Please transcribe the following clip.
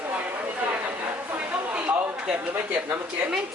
โอเคครับนะ เอาเจ็บหรือไม่เจ็บนะเมื่อกี้ ไม่